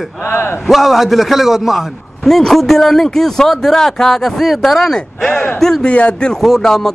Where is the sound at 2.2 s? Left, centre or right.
Centre.